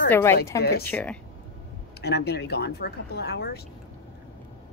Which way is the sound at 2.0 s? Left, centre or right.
Left.